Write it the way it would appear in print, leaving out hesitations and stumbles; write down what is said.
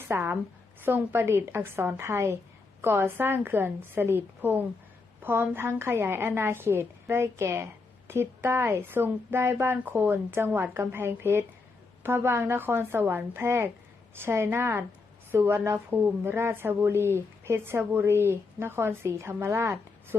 3 ทรงประดิษฐ์อักษรไทย ก่อสร้างเขื่อนสฤษดิ์พงษ์ พร้อมทั้งขยายอาณาเขตได้แก่ ทิศใต้ทรงได้บ้านโคน จังหวัดกำแพงเพชร พระบางนครสวรรค์แพรก ชัยนาท สุวรรณภูมิ ราชบุรี เพชรบุรี นครศรีธรรมราช